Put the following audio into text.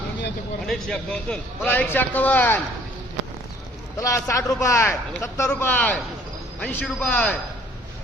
151. चला 151. चला 60 रुपये, 70 रुपये, 80 रुपये.